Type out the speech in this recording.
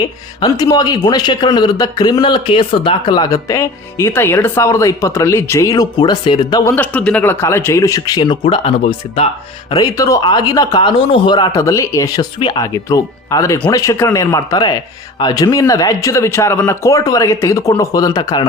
ಅಂತಿಮವಾಗಿ ಗುಣಶೇಖರನ್ ವಿರುದ್ಧ criminal case ದಾಖಲಾಗುತ್ತೆ. ಈತ 2020ರಲ್ಲಿ ಜೈಲು ಕೂಡ ಸೇರಿದ್ದ. ಒಂದಷ್ಟು ದಿನಗಳ ಕಾಲ ಜೈಲು ಶಿಕ್ಷೆಯನ್ನು ಕೂಡ ಅನುಭವಿಸಿದ್ದ. ರೈತರು ಆಗಿನ ಕಾನೂನು ಹೋರಾಟದಲ್ಲಿ ಯಶಸ್ವಿ ಆಗಿದ್ರು. ಆದರೆ ಗುಣಶೇಖರನ್ ಏನ್ ಮಾಡ್ತಾರೆ, ಆ ಜಮೀನಿನ ವ್ಯಾಜ್ಯದ ವಿಚಾರವನ್ನ ಕೋರ್ಟ್ ವರೆಗೆ ತೆಗೆದುಕೊಂಡು ಹೋದಂತ ಕಾರಣ.